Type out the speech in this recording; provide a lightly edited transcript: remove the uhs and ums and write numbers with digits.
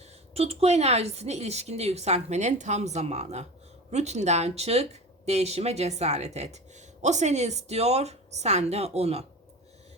Tutku enerjisini ilişkinde yükseltmenin tam zamanı. Rutinden çık, değişime cesaret et. O seni istiyor, sen de onu.